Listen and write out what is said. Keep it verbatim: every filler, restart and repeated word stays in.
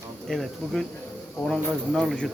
Evet, bugün Orhangazi Narlıca.